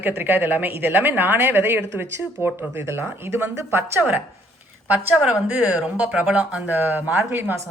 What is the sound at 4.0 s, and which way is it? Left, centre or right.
Speech, right.